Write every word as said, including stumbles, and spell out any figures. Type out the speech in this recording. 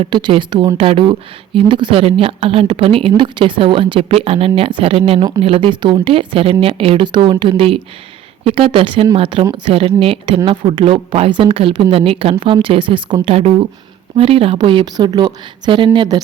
చేస్తూ ఉంటాడు. ఎందుకు శరణ్య అలాంటి పని ఎందుకు చేశావు అని చెప్పి అనన్య శరణ్యను నిలదీస్తూ ఉంటే శరణ్య ఏడుస్తూ ఉంటుంది. ఇక దర్శన్ మాత్రం శరణ్యే తిన్న ఫుడ్లో పాయిజన్ కలిపిందని కన్ఫర్మ్ చేసేసుకుంటాడు. మరి రాబోయే ఎపిసోడ్లో శరణ్య దర్శన్.